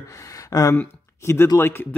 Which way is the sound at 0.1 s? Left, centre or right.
Left.